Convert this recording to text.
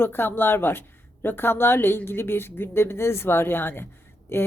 Rakamlar var. Rakamlarla ilgili bir gündeminiz var yani.